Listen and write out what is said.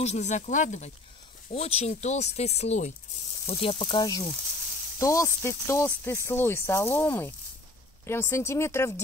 Нужно закладывать очень толстый слой. Вот я покажу. Толстый-толстый слой соломы. Прям сантиметров